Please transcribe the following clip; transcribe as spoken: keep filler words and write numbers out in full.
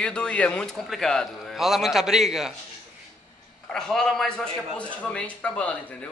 E é muito complicado. É, Rola muita briga? Cara, rola, mas eu acho que é positivamente pra banda, entendeu?